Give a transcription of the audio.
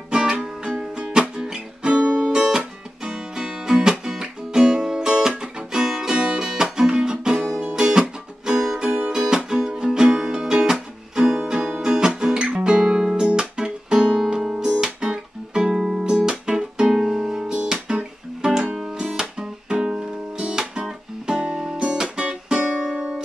(no speech)